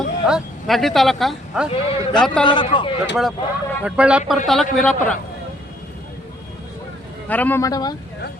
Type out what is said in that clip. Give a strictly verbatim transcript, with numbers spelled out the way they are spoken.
ಮಾಗಡಿ ತಾಲೂಕ? ಯಾವ ತಾಲೂಕು? ದೊಡ್ಡಬಳ್ಳಾಪುರ. ದೊಡ್ಡಬಳ್ಳಾಪುರ ತಾಲೂಕು, ವೀರಾಪುರ. ಆರಾಮ ಮಾಡವ.